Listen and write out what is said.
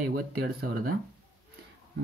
52,000.